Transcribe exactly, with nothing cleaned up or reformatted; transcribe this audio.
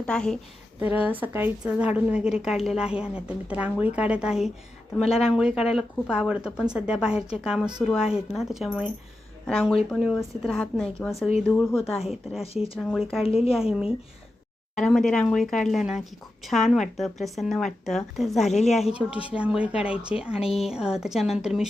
आहे. तर सकाळीच झाडून वगैरे काढलेलं आहे आणि आता मी तर रांगोळी काढत आहे. तर मला रांगोळी काढायला खूप आवडतं, पण सध्या बाहेरचे कामं सुरू आहेत ना, त्याच्यामुळे रांगोळी पण व्यवस्थित राहत नाही किंवा सगळी धूळ होत आहे. तर अशी रांगोळी काढलेली आहे मी. दारामध्ये रांगोळी काढलं ना की खूप छान वाटतं, प्रसन्न वाटतं. तर झालेली आहे छोटीशी रांगोळी काढायची आणि त्याच्यानंतर मी.